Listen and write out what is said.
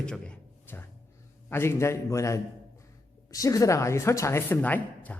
쪽에. 자, 아직 이제 뭐냐, 싱크대랑 아직 설치 안 했습니다. 자,